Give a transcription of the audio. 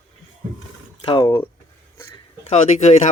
เท่าที่เคยทำ